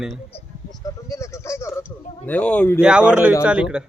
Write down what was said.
नाही हो, व्हिडिओ. आवरलं, चाल इकडं.